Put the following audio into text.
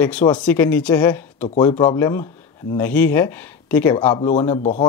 180 के नीचे है तो कोई प्रॉब्लम नहीं है, ठीक है। आप लोगों ने बहुत